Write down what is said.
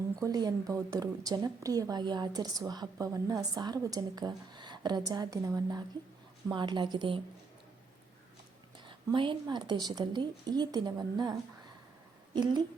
Mongolian ಬೌದ್ಧರು ಜನಪ್ರಿಯವಾಗಿ ಆಚರಿಸುವ ಹಬ್ಬವನ್ನು ಸಾರ್ವಜನಿಕ ರಜಾ ದಿನವನ್ನಾಗಿ ಮಾಡಲಾಗಿದೆ. ಮಯನ್ಮಾರ್ ದೇಶದಲ್ಲಿ ಈ ದಿನವನ್ನು ಇಲ್ಲಿ.